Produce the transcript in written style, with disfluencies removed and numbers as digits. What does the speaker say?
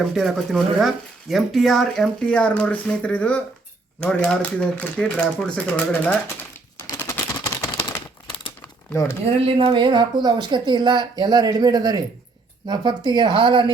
MTR ಹಾಕೋತೀನಿ ನೋಡ್ರಿ ಈಗ. MTR, MTR ನೋಡ್ರಿ ಸ್ನೇಹಿತರೆ, ಇದು ನೋಡ್ರಿ ಯಾವ ರೀತಿ ಇದೆ ಪುಟ್ಟಿ. ಡ್ರೈ ಫ್ರೂಟ್ಸ್ ಐತ್ರ ಒಳಗಡೆ ಎಲ್ಲ ನೋಡ್ರಿ. ಇದರಲ್ಲಿ ನಾವು ಏನು ಹಾಕೋದು ಅವಶ್ಯಕತೆ ಇಲ್ಲ, ಎಲ್ಲ ರೆಡಿಮೇಡ್ ಅದ ರೀ. ನಾವು ಫಕ್ತಿಗೆ ಹಾಲು.